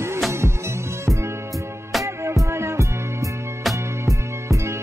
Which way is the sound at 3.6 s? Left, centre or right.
Centre.